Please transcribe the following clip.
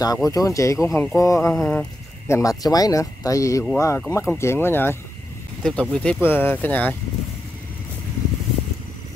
Chào cô chú anh chị, cũng không có gành mạch cho mấy nữa, tại vì qua cũng mất công chuyện quá nhà ơi. Tiếp tục đi tiếp cái nhà ơi.